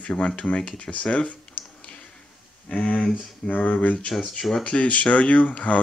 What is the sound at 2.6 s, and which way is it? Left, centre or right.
Speech, left.